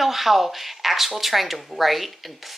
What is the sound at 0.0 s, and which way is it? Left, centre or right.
Speech, centre.